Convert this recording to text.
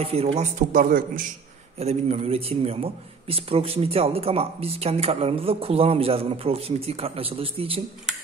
MIFARE olan stoklarda yokmuş. Ya da bilmiyorum üretilmiyor mu. Biz Proximity aldık ama biz kendi kartlarımızda kullanamayacağız bunu. Proximity kartla çalıştığı için.